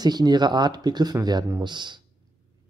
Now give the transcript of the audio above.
In ihrer Art begriffen werden muss.